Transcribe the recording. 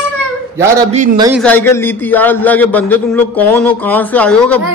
यार अभी नई साइकिल ली थी यार, अल्लाह के बंदे तुम लोग कौन हो, कहाँ से आए हो?